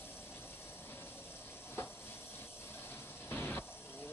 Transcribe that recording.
(no speech)